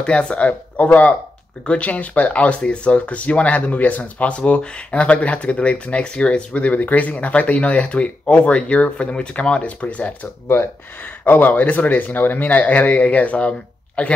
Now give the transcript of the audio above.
I think that's overall a good change, but obviously it sucks because you want to have the movie as soon as possible, and the fact that it has to get delayed to next year is really, really crazy, and the fact that, you know, they have to wait over a year for the movie to come out is pretty sad. So, but oh well, it is what it is, you know what I mean? I guess I can't.